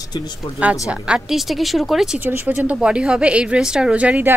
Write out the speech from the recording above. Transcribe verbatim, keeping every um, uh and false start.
ছেচল্লিশ পর্যন্ত। আচ্ছা, আটত্রিশ থেকে শুরু করে ছিচল্লিশ পর্যন্ত বডি হবে। এই ড্রেসটা রোজার ঈদে।